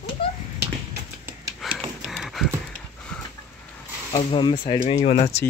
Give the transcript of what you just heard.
अब हमें साइड में ही होना चाहिए।